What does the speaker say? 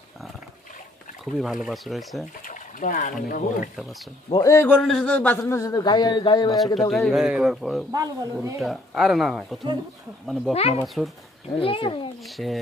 খুবই ভালো বাছুর হয়েছে, অনেক বড় একটা বাছুর। এই গরুর সাথে বাছুরের সাথে গায়ে গায়ে বাছুরটা ডেলিভারি করার পর গরুটা আরে না হয় প্রথম মানে বকনা বাছুর, সে।